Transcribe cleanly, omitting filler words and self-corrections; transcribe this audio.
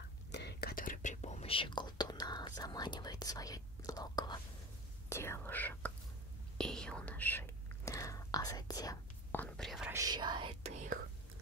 Который при помощи колдуна заманивает в свое логово девушек и юношей, а затем он превращает их.